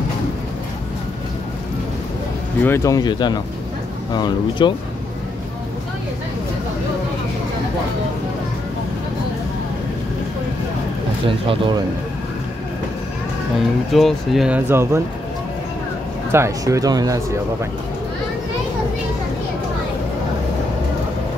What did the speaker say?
徐汇中学站哦，芦洲。今天超多人。芦洲时间35分，在徐汇中学站使用，拜拜。